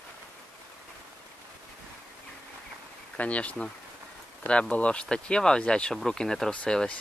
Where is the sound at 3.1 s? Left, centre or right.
Centre.